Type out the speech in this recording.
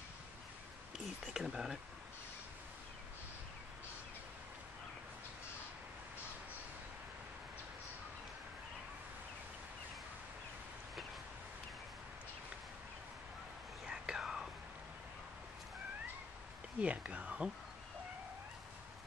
He's thinking about it. Come here. There you go. There you go.